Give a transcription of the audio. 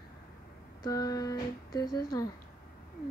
But this is all.